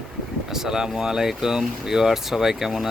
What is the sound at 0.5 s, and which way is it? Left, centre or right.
Speech, centre.